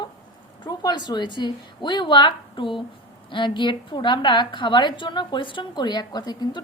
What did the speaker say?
True false রয়েছে। We work to get food, আমরা খাবারের জন্য পরিশ্রম করি, এক কথায় কিন্তু।